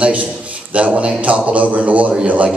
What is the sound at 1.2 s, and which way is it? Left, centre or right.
Speech, right.